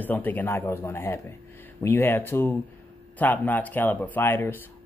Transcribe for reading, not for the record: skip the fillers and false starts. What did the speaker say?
Don't think a knockout is going to happen. When you have two top-notch caliber fighters.